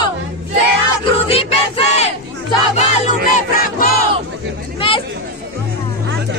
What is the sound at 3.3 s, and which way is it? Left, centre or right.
Music, left.